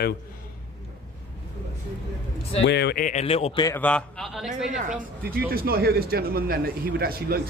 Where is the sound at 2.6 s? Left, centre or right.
Left; by 3.8 s centre.